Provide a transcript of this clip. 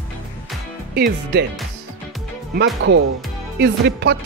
is dead. Marco is reported.